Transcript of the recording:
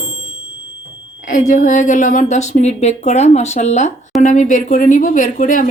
এই যে হয়ে গেল আমার 10 মিনিট বেক করা, মাশাআল্লাহ। এখন আমি বের করে নিব। বের করে আমি